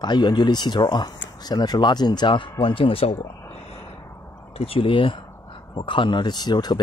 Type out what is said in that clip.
打一远距离气球啊，现在是拉近加望远镜的效果。这距离我看着这气球特别。